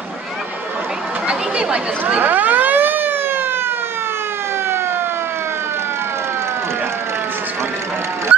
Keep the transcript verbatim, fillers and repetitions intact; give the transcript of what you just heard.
I think they like us. Oh yeah, this is fun.